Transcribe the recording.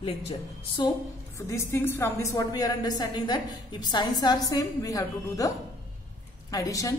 Lecture. So for these things, from this what we are understanding that if signs are same, we have to do the addition.